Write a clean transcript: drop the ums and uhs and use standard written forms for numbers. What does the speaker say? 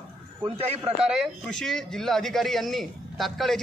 कोणत्याही प्रकारे कृषी जिल्हा अधिकारी यांनी तात्काळ याची